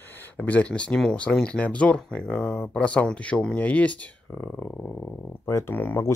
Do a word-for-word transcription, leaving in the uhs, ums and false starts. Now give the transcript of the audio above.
Обязательно сниму сравнительный обзор. ProSound еще у меня есть, поэтому могу.